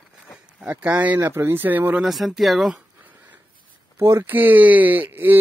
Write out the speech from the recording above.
Acá en la provincia de Morona, Santiago, porque